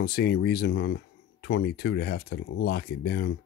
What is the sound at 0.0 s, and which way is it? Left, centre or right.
Speech, left.